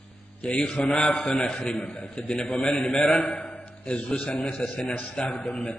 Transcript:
Και είχαν άφθονα χρήματα. Και την επομένη ημέρα ζούσαν μέσα σε ένα στάβλο με.